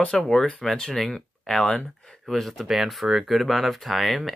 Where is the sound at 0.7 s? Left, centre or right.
Centre.